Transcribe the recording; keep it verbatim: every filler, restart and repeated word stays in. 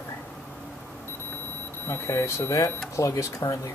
Okay, so that plug is currently